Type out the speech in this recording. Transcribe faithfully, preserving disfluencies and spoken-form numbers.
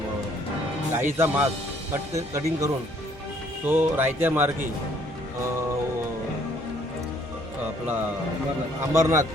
गाईचा मांस cut cutting करून तो रायत्या मार्गी अ, आपला अंबरनाथ.